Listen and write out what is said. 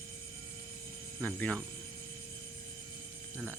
นั่นพี่น้อง นั่นแหละ